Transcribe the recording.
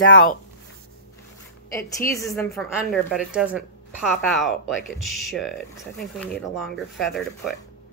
Out. It teases them from under, but it doesn't pop out like it should. So I think we need a longer feather to put.